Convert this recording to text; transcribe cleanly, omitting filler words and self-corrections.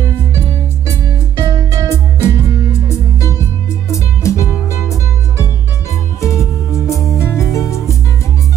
(no speech)